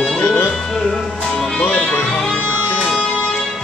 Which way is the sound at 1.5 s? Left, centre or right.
Left.